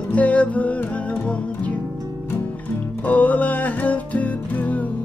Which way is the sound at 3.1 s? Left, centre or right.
Centre.